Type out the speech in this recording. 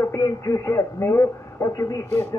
5, 7. Oczywiście jestem.